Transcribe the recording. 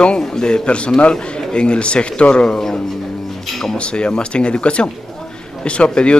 De personal en el sector, ¿cómo se llama? En educación. Eso ha pedido.